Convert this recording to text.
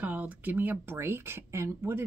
Called Gimme a Break, and what it